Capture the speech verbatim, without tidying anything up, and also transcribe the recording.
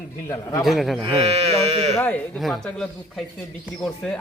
ঢিল ঢালা, ঢিলা ঢালা, হ্যাঁ। এগুলো হচ্ছে কি ভাই, এই যে বাচ্চাগুলো দুধ খাইছে, বিক্রি করছে।